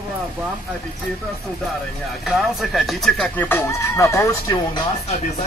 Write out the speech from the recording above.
Вам аппетита, сударыня. К нам заходите как-нибудь. На полочке у нас обязательно.